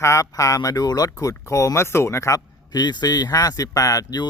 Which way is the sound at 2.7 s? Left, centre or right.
Left.